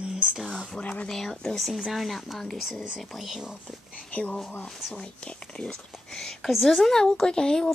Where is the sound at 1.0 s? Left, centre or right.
Centre.